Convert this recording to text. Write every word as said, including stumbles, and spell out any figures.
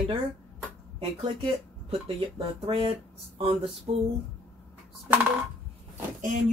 And click it, put the, the threads on the spool spindle, and